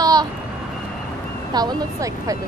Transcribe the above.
Oh, that one looks like quite.